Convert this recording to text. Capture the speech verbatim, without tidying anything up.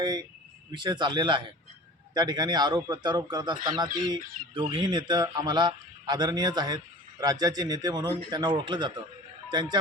विषय चाललेला आहे त्या ठिकाणी आरोप प्रत्यारोप करत असताना ती दोघेही नेते आम्हाला आदरणीयच आहेत. राज्याचे नेते म्हणून त्यांना ओळखलं जातं. त्यांच्या.